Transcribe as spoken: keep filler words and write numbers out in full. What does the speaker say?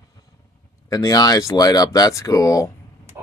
And the eyes light up. That's cool.